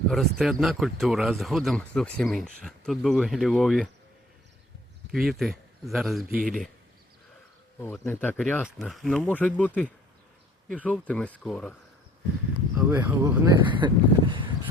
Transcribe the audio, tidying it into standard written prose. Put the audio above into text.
Росте одна культура, а згодом зовсім інша. Тут були лілові квіти, зараз білі. От, не так рясно, але можуть бути і жовтими скоро. Але головне,